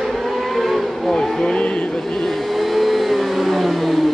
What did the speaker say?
Oh, joli, vas-y.